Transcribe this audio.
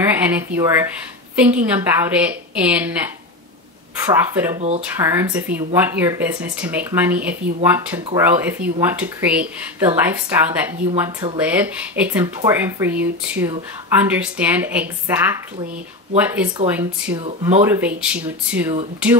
And if you're thinking about it in profitable terms, if you want your business to make money, if you want to grow, if you want to create the lifestyle that you want to live, it's important for you to understand exactly what is going to motivate you to do.